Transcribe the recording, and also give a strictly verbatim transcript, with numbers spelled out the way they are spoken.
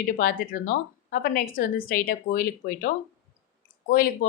பார்த்துட்டு இருந்தோம். அப்புறம் நெக்ஸ்ட் வந்து ஸ்ட்ரைட்டாக கோயிலுக்கு போயிட்டோம். கோயிலுக்கு போ.